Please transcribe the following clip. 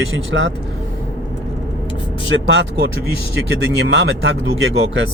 10 lat. W przypadku oczywiście, kiedy nie mamy tak długiego okresu